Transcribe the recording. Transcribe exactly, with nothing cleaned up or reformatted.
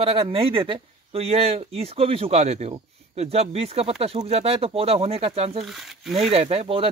अगर नहीं देते तो ये इसको भी सुखा देते हो। तो जब बीज का पत्ता सूख जाता है तो पौधा होने का चांसेस नहीं रहता है, पौधा।